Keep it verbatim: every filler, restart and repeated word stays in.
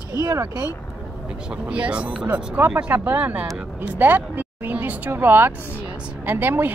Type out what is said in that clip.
Here, okay? Yes. Look, Copacabana is that between these two rocks. Yes. And then we